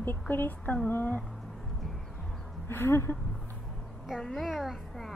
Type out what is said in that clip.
びっくりしたね。ダメはさ。